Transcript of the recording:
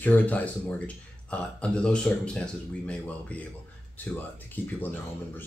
Securitize the mortgage. Under those circumstances, we may well be able to keep people in their home and